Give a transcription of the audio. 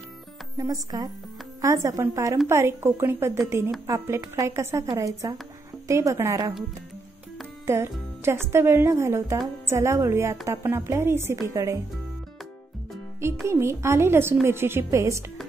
नमस्कार, आज आपण पारंपरिक कोकणी पद्धतीने पापलेट फ्राय कसा करायचा ते बघणार आहोत. तर जास्त वेळ न घालवता चला वळूया आता आपण आपल्या रेसिपीकडे. इथे मी आले लसूण मिरचीची पेस्ट.